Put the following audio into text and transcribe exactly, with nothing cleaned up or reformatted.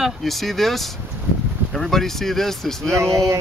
You see this? Everybody see this? This little Yeah, yeah, yeah,